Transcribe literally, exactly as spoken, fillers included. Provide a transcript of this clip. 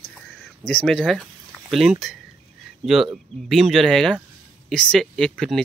जिसमें जो है प्लिंथ जो बीम जो रहेगा इससे एक फीट नीचे।